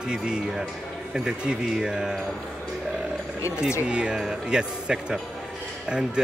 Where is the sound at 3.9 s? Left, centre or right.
Centre.